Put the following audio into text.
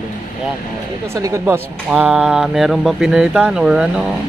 Ayan, oh. Dito sa likod, boss, meron bang pinalitan or ano?